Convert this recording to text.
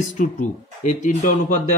2 এই তিনটা অনুপাত দেওয়া।